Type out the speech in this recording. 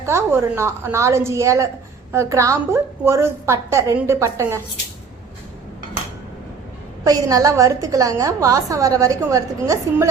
ஒரு 4-5 ஏல கிராம்பு, ஒரு பட்டை, 2 பட்டைங்க. இப்போ இது நல்லா வறுத்துக்கலாங்க. வாசம் வர வரைக்கும் வறுத்துக்குங்க. சிம்மில்.